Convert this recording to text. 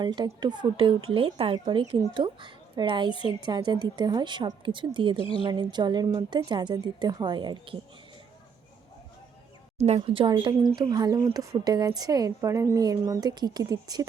জলটা একটু ফুটে উঠলেই তারপরে কিন্তু রাইসের যা যা দিতে হয় সব কিছু দিয়ে দেবো, মানে জলের মধ্যে যা যা দিতে হয় আর কি। দেখো জলটা কিন্তু ভালো মতো ফুটে গেছে। এরপরে আমি এর মধ্যে কী কী দিচ্ছি।